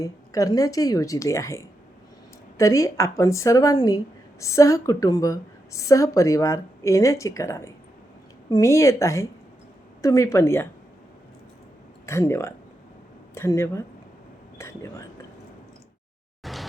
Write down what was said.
करण्याचे योजिले आहे. तरी आपण सर्वांनी सहकुटुंब सहपरिवार येण्याचे करावे. मी येत आहे, तुम्ही पण या. धन्यवाद, धन्यवाद, धन्यवाद.